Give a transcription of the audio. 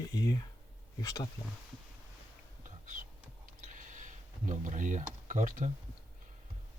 І в штатному. Так. Добре, є карта.